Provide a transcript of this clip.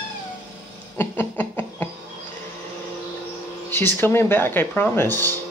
She's coming back, I promise.